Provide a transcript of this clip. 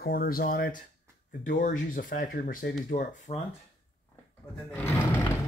Corners on it. The doors use a factory Mercedes door up front, but then they.